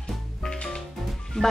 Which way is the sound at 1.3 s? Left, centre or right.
Left.